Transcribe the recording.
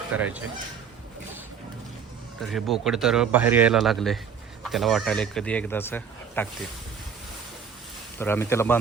करायचे. तर हे बोकड तर बाहेर यायला लागले, त्याला वाटायला कधी एकदाच टाकते. तर आम्ही त्याला.